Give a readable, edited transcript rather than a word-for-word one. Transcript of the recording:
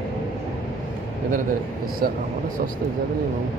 इधर इधर हिस्सा हमारा सस्तो हिस्सा पनि।